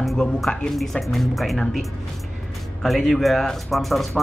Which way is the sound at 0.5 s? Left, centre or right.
Centre.